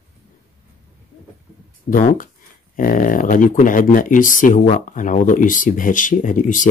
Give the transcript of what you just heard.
Donc غادي يكون عندنا UC هو، نعوضو UC بهادشي، هادي UC.